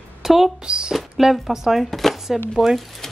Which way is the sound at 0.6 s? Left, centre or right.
Right.